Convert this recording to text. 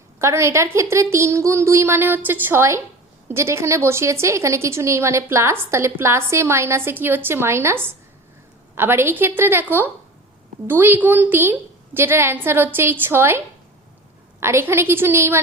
কারণ এটার ক্ষেত্রে 3 গুণ 2 মানে হচ্ছে 6, যেটা এখানে বসিয়েছে, এখানে কিছু নেই মানে প্লাস, তাহলে প্লাসে মাইনাসে কি হচ্ছে? মাইনাস। আবার এই ক্ষেত্রে দেখো 2 গুণ 3, যেটার অ্যান্সার হচ্ছে এই 6, আর এখানে কিছু নেই মানে।